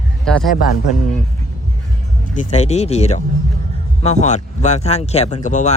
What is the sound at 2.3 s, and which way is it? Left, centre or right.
Speech, left.